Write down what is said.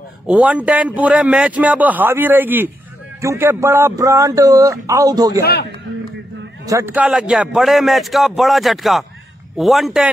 110 पूरे मैच में अब हावी रहेगी क्योंकि बड़ा ब्रांड आउट हो गया, झटका लग गया है, बड़े मैच का बड़ा झटका। 110।